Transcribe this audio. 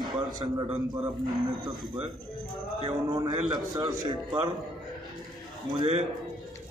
पर, संगठन पर, अपने नेतृत्व पर कि उन्होंने लक्सर सीट पर मुझे।